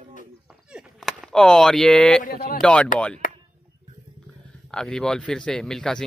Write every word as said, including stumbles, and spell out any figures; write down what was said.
और ये dot ball. अगली बॉल फिर से मिल्खा सिंह।